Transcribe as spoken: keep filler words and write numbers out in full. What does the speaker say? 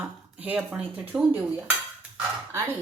हे आपण इथे ठेवून देऊया आणि.